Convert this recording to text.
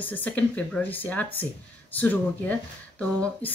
2 फरवरी से, आज से शुरू हो गया। तो इस।